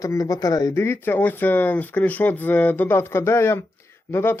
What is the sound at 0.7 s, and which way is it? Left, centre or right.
A man's voice, left.